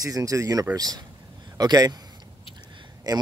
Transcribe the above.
Into the universe, okay? And